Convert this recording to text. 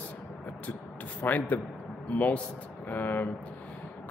To find the most